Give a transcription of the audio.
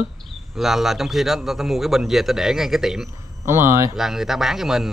Là trong khi đó ta mua cái bình về ta để ngay cái tiệm. Đúng rồi. Là người ta bán cho mình.